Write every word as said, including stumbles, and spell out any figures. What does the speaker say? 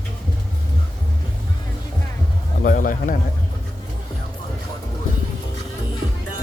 อร่อยอร่อยข้างนั้นฮะ